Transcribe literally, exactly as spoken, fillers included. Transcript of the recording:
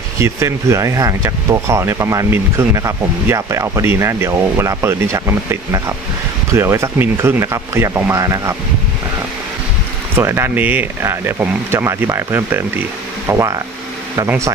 ขีดเส้นเผื่อให้ห่างจากตัวขอบเนี่ยประมาณมิลครึ่งนะครับผมอย่าไปเอาพอดีนะเดี๋ยวเวลาเปิดลิ้นชักแล้วมันติดนะครับเผื่อไว้สักมิลครึ่งนะครับขยับออกมานะครับนะครับ ส่วนด้านนี้เดี๋ยวผมจะมาอธิบายเพิ่มเติมทีเพราะว่าเราต้องใส่